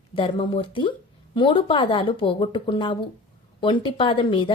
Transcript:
ధర్మమూర్తి, మూడు పాదాలు పోగొట్టుకున్నావు. ఒంటి పాదం మీద.